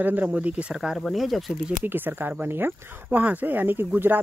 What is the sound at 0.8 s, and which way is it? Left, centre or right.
Speech, centre.